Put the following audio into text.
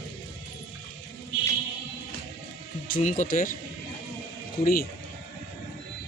Zoom কত এর? 20।